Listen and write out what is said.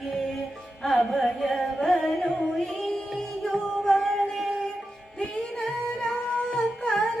ಅಭಯವನು ಈಯುವಳೆ ದೀನರ.